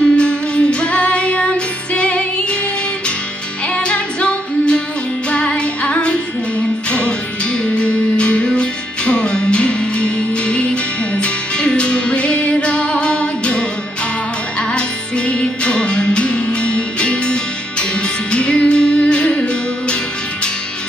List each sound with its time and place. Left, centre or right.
0.1 s music: left
3.7 s music: left
14.7 s music: left